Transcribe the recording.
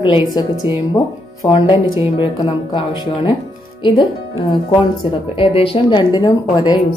Glaze ഒക്കെ ചെയ്യുമ്പോൾ, fondant ചെയ്യുമ്പോഴൊക്കെ നമുക്ക് ആവശ്യമാണ്. ഇത് കോൺ സിറപ്പ്. ഏകദേശം രണ്ടിനും ഒരേ യൂസ്.